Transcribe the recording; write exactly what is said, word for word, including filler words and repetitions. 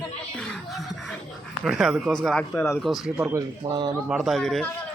ನೋಡಿ, ಅದಕ್ಕೋಸ್ಕರ ಆಗ್ತಾ ಇಲ್ಲ. ಅದಕ್ಕೋಸ್ಕರ sleeper coach book ಮಾಡೋಣ ಅಂದ್ಬಿಟ್ಟು ಮಾಡ್ತಾ ಇದ್ದೀರಿ.